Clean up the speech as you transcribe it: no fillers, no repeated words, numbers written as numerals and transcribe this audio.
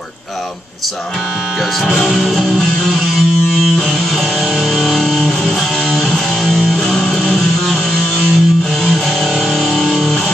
It's goes.